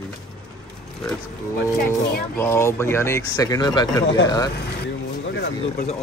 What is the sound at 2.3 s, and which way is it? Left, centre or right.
Speech, centre.